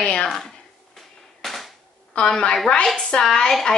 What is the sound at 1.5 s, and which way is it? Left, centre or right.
Cap gun, centre.